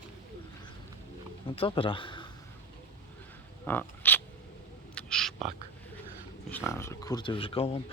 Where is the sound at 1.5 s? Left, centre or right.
Centre.